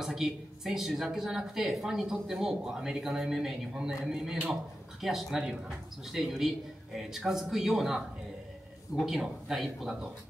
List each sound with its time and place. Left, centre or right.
0.0 s speech: centre
9.0 s speech: centre